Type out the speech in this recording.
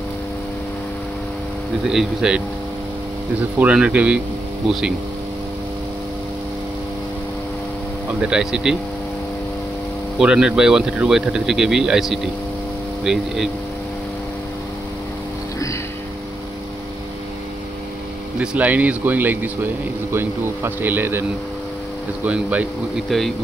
This is HV side. This is 400 kV bushing of that ICT. 400 by 132 by 33 kV ICT. This line is going like this way. It's going to first LA, then it's going by with a